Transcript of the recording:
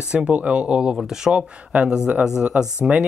Simple all over the shop, and as many